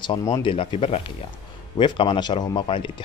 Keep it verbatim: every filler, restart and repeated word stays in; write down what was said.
مانديلا في براقية، وفق ما نشره موقع الاتحاد.